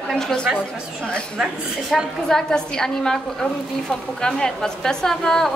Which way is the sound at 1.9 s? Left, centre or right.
Centre.